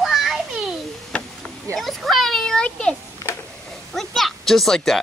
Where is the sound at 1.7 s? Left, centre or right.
Centre.